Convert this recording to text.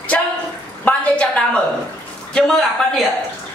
ចឹងបានយើងចាប់ដើមមើលយើងមើលអាប៉ានេះ។